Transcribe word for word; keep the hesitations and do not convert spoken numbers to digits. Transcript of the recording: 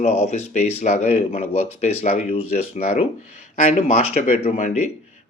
Office space లాగా, మనకు work space లాగా యూజ్ చేస్తున్నారు. And master bedroom అండి.